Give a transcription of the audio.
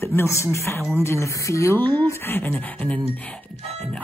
That Milson found in a field, and an